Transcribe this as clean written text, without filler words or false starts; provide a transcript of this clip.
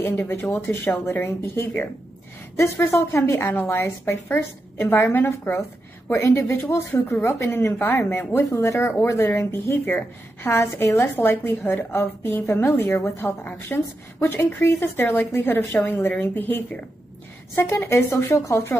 Individual to show littering behavior. This result can be analyzed by first, environment of growth, where individuals who grew up in an environment with litter or littering behavior has a less likelihood of being familiar with health actions, which increases their likelihood of showing littering behavior. Second is social cultural